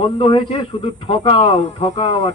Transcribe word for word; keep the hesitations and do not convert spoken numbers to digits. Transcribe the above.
বন্ধ হয়েছে, শুধু ঠকাও ঠকাও। আর।